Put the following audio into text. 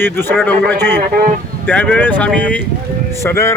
दुसऱ्या डोंगराची, त्यावेळेस आम्ही सदर.